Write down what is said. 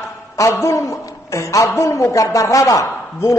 Adulmu gardarrada.